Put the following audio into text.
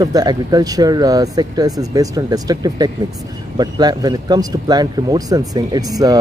Of the agriculture sectors is based on destructive techniques, but when it comes to plant remote sensing, it's